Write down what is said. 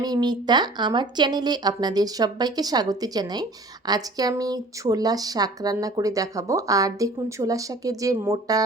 আমি মিতা, আমার চ্যানেলে আপনাদের সবাইকে স্বাগত জানাই। আজকে আমি ছোলার শাক রান্না করে দেখাবো। আর দেখুন ছোলার শাকের যে মোটা